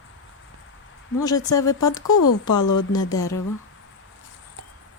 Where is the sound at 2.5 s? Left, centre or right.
Left.